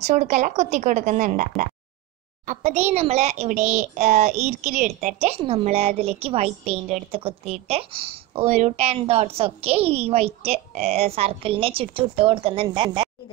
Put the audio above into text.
കൊടുക്കല്ല, കുത്തി കൊടുക്കുന്നുണ്ട്. അപ്പോൾ ദേ നമ്മൾ ഇവിടെ ഈർക്കിലി എടുത്തിട്ട് നമ്മൾ അതിലേക്ക് വൈറ്റ് പെയിൻറ്റ് എടുത്ത് കുത്തിയിട്ട് ഒരു 10 ഡോട്ട്സ് ഒക്കെ ഈ വൈറ്റ് സർക്കിളിനെ ചുറ്റും ഇട്ട് കൊടുക്കുന്നുണ്ട്.